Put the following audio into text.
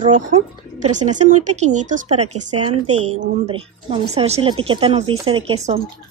Rojo, pero se me hacen muy pequeñitos para que sean de hombre. Vamos a ver si la etiqueta nos dice de qué son.